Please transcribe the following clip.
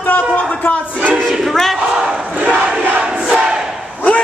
To uphold the Constitution, correct?